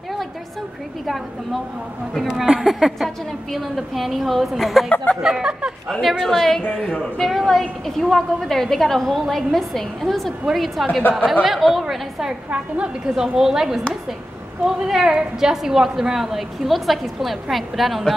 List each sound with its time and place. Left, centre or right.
1.0 s a woman's voice: centre
5.2 s a woman's voice: centre
5.9 s a woman's voice: centre
11.0 s speech: left
11.4 s a woman's voice: centre
12.4 s a woman's voice: centre
14.9 s a woman's voice: centre